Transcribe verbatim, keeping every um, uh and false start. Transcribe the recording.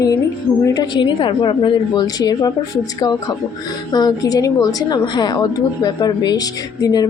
নিয়ে নিই, ঘুগনিটা খেয়ে নিই, তারপর আপনাদের বলছি। এরপর আবার ফুচকাও খাবো। কী জানি বলছিলাম, হ্যাঁ, অদ্ভুত ব্যাপার বেশ দিনের।